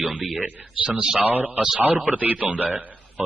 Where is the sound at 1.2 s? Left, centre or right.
Right.